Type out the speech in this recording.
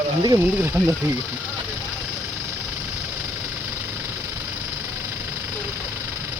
అందుకే ముందుకు రండి.